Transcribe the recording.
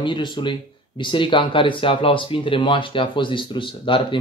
Mirusului, biserica în care se aflau Sfintele Moaște a fost distrusă, dar prin